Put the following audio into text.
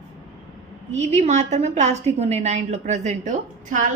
ఇవి మాత్రమే ప్లాస్టిక్ ఉన్నాయి నా ఇంట్లో ప్రజెంట్. చాలా.